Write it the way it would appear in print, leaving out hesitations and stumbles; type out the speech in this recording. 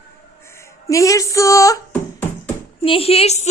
Nehir Su. Nehir Su.